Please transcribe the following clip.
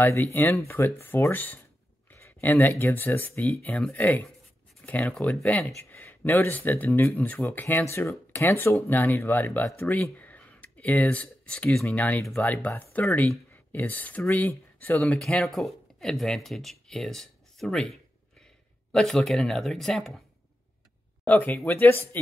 The input force, and that gives us the MA, mechanical advantage. Notice that the newtons will cancel. 90 divided by 3 is, excuse me, 90 divided by 30 is 3, so the mechanical advantage is 3. Let's look at another example. Okay, with this